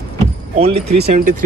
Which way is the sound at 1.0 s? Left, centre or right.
Right.